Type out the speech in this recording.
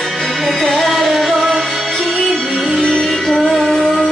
これからも君と。